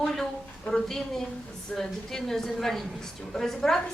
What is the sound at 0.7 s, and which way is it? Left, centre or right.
A woman's voice, centre.